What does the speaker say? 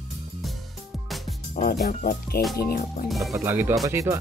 Oh, dapat kayak gini apa nih? Dapat lagi tuh apa sih itu?